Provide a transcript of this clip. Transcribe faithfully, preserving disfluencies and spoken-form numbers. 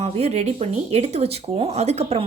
மாவையும் ரெடி பண்ணி எடுத்து வச்சுக்குவோம். அதுக்கப்புறம்.